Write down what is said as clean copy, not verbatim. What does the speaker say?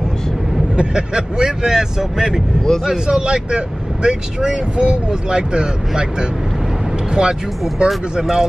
We had so many. Was it? So like the extreme food was like the quadruple burgers and all.